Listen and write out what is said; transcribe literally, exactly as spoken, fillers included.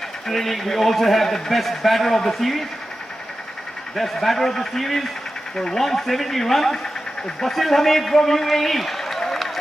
Finally, we also have the best batter of the series. Best batter of the series for one seventy runs is Basil Hamid from U A E.